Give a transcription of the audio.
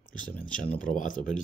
Giustamente ci hanno provato per il